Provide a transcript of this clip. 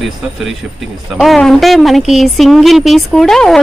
ఇస్తాం, free shifting ఇస్తాం. ఓ, అంటే మనకి సింగిల్ పీస్ కూడా.